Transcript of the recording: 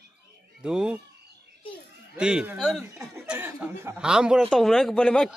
दो, तीन। हम बोला तो उन्हें बोले मैं।